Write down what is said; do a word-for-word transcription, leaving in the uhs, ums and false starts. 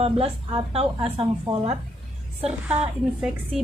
belas atau asam folat, serta infeksi.